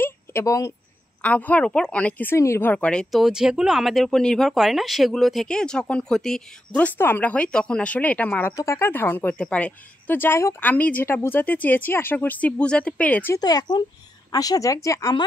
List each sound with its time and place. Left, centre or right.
0.0 s a sound: left
0.5 s a woman's voice: left
1.2 s a woman's voice: centre
2.3 s speech: left
2.6 s a woman's voice: centre
3.1 s a woman's voice: centre; by 8.5 s left
8.5 s speech: left; by 13.3 s centre
13.4 s a woman's voice: left